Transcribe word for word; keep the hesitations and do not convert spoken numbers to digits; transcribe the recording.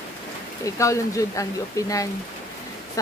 So, ikaw lang jud ang giopinan.